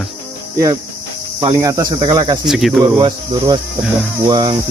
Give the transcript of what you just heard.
Ya, paling atas katakanlah kasih segitu. Dua ruas, tebang, buang.